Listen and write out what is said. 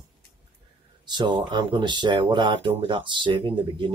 So I'm going to say what I've done with that sieve in the beginning.